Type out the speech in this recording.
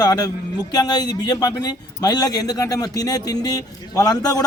అంటే ముఖ్యంగా ఇది బియ్యం పంపిణీ మహిళలకు, ఎందుకంటే మరి తినే తిండి వాళ్ళంతా కూడా.